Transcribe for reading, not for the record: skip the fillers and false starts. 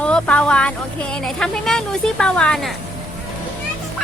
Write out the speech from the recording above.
ปลาวานโอเค ไหนทำให้แม่ดูซิปลาวานอ่ะ